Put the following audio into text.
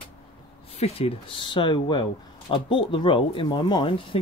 Fitted so well. I bought the roll in my mind